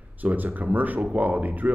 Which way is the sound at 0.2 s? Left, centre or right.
Right.